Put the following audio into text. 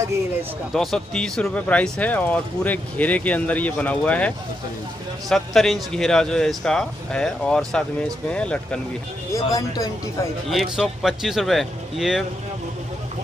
घेर है इसका। 230 रुपये प्राइस है और पूरे घेरे के अंदर ये बना हुआ है। 70 इंच घेरा जो है इसका है और साथ में इसमें लटकन भी है। ये 125। ये 125 रुपये। ये।